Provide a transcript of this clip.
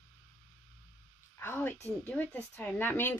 Oh, it didn't do it this time. That means